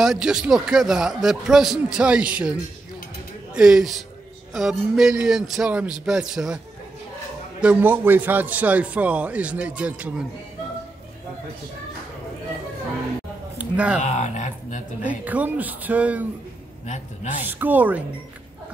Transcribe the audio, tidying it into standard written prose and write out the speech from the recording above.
Just look at that. The presentation is a million times better than what we've had so far, isn't it, gentlemen? Now, not tonight. It comes to Not tonight. Scoring.